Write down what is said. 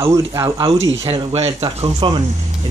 Audi, kind of where did that come from, and